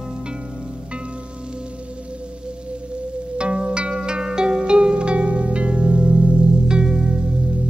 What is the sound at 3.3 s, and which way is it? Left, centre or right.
Music, right.